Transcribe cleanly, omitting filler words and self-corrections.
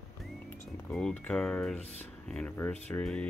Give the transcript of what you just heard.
Some gold cars, anniversary.